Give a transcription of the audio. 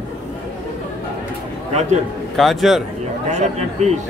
Gajar. Gajar. Yeah, carrot and peas.